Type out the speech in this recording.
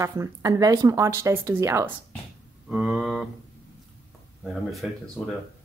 An welchem Ort stellst du sie aus? Naja, mir fällt jetzt so der